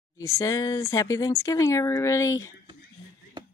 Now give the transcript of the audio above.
He says, Happy Thanksgiving, everybody.